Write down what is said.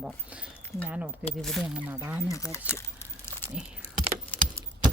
ഞാൻ ഓർത്തത് ഇവിടെ അങ്ങ് നടാമെന്ന് വിചാരിച്ചു.